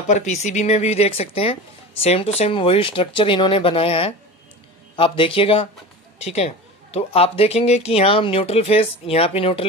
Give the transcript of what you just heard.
पर पीसीबी में भी देख सकते हैं, same to same वही स्ट्रक्चर इन्होंने बनाया है, आप देखिएगा, ठीक है। तो आप देखेंगे कि यहाँ हम न्यूट्रल फेस, यहाँ पे न्यूट्रल।